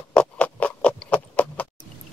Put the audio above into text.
(no speech)